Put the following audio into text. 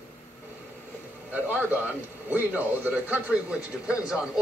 At Argonne, we know that a country which depends on